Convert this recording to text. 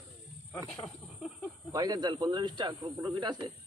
কয় গাছ জাল? 15-20টা 15 ফিট আছে।